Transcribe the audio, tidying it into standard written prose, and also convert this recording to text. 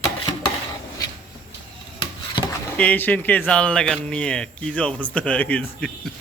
এই সেনকে জাল লাগান নিয়ে কি যে অবস্থা হয়ে গেছে।